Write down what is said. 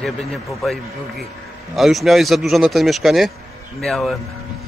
Żeby nie popaść w długi. A już miałeś zadłużone ten mieszkanie? Miałem.